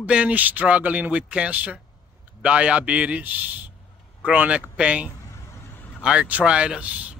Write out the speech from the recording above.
Been struggling with cancer, diabetes, chronic pain, arthritis?